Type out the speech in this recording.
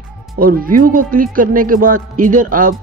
और व्यू को क्लिक करने के बाद इधर आप।